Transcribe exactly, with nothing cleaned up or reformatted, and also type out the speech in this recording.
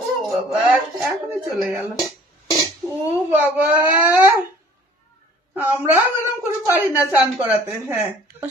ও বাবা, এখনই চলে গেল। ও বাবা, আমরা এরকম করে পারি না চান করাতে। হ্যাঁ।